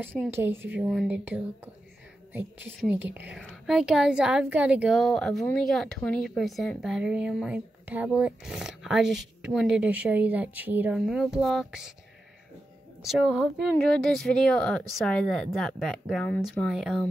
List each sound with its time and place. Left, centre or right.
0.3 s speech: centre
13.0 s speech: centre